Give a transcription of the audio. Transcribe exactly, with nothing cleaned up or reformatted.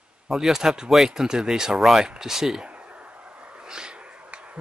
I'll just have to wait until these are ripe to see.